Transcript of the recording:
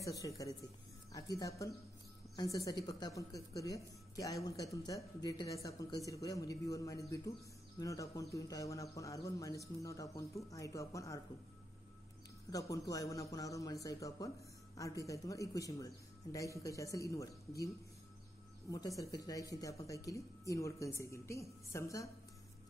Subtract करायचे. आता इथं आपण आन्सरसाठी फक्त आपण करूया की I one काय तुमचा ग्रेटर असं आपण कन्सिडर करूया, म्हणजे B1 minus B2 mu naught upon two into I1 upon R1 minus mu naught upon two I2 upon R2 upon two I1 upon R1 minus I2 upon R2 काय तुम्हाला equation मिळेल. आणि direction कशी असेल? Inward. जी मोठ्या सर्कलची direction ते आपण काय केली? इनवर्ड कन्सिडर केली. ठीक आहे. समजा.